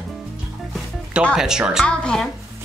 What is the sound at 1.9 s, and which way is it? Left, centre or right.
Speech, centre.